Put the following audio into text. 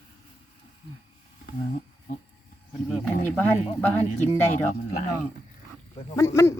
อันนี้บ้านกินได้ดอกพี่น้อง มัน